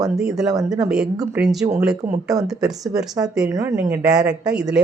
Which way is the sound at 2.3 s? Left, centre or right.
Centre.